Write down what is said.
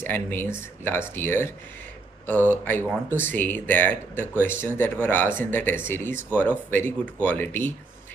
And mains last year. I want to say that the questions that were asked in the test series were of very good quality.